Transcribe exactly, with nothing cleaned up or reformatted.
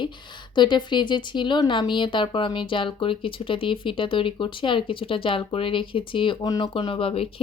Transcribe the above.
তো এটা ফ্রিজে ছিল, নামিয়ে তারপর আমি জাল করে কিছুটা দিয়ে ফিটা তৈরি করছি, আর কিছুটা জাল করে রেখেছি অন্য কোনোভাবে।